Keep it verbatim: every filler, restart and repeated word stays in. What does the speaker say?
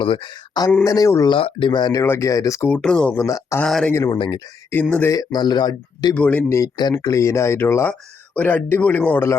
അങ്ങനെയുള്ള ഡിമാൻഡുകളൊക്കെ ആയിട്ട് സ്കൂട്ടർ നോക്കുന്ന ആരെങ്കിലും ഉണ്ടെങ്കിൽ ഇന്ന് ദേ നല്ലൊരു അടിപൊളി neat and clean ആയിട്ടുള്ള ഒരു അടിപൊളി മോഡലാണ്.